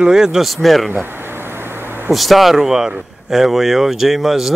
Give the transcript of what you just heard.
Jednosmjerna, u Staru Varu. Evo i ovdje ima.